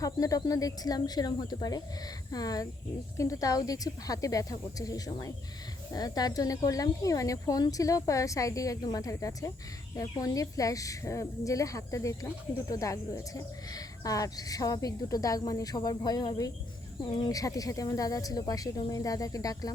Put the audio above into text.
স্বপ্ন টপ্ন দেখছিলাম সেরম হতে পারে, কিন্তু তাও দেখছি হাতে ব্যথা করছে সেই সময়। তার জন্য করলাম কি, মানে ফোন ছিল সাইডেই একদম মাথার কাছে, ফোন দিয়ে ফ্ল্যাশ জেলে হাতটা দেখলাম দুটো দাগ রয়েছে। আর স্বাভাবিক দুটো দাগ মানে সবার ভয় হবেই। সাথে সাথে আমার দাদা ছিল পাশের রুমে, দাদাকে ডাকলাম।